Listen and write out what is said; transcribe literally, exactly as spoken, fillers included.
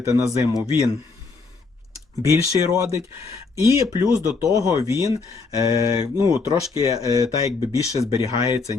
На зиму, він більший родить. І плюс до того він е, ну, трошки е, так якби більше зберігається.